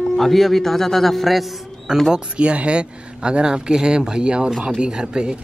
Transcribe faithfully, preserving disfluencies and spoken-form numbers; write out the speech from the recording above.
अभी अभी ताज़ा ताज़ा फ्रेश अनबॉक्स किया है। अगर आपके हैं भैया और भाभी घर पे।